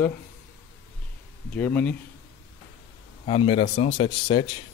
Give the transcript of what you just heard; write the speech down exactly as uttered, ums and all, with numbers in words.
Germany, a numeração sete sete.